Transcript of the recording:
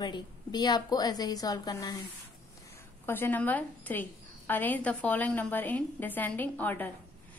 बड़ी। बी आपको ऐसे ही सॉल्व करना है। Question number 3, arrange the following number in descending order.